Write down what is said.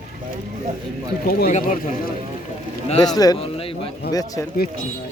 বেচলেন? বেচছেন?